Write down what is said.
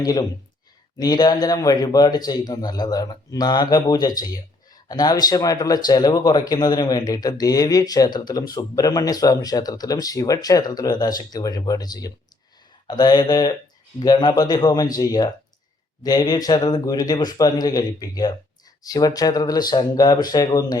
എങ്കിലും നീരാഞ്ജനം വഴിപാട് ചെയ്യുന്നത് നല്ലതാണ്. നാഗപൂജ ചെയ്യുക. അനാവശ്യമായിട്ടുള്ള ചെലവ് കുറയ്ക്കുന്നതിന് വേണ്ടിയിട്ട് ദേവീ ക്ഷേത്രത്തിലും സുബ്രഹ്മണ്യ സ്വാമി ക്ഷേത്രത്തിലും ശിവക്ഷേത്രത്തിലും യഥാശക്തി വഴിപാട് ചെയ്യണം. അതായത് ഗണപതി ഹോമം ചെയ്യുക, ദേവീക്ഷേത്രത്തിൽ ഗുരുതി പുഷ്പാഞ്ജലി കഴിപ്പിക്കുക, ശിവക്ഷേത്രത്തിൽ ശംഖാഭിഷേകവും.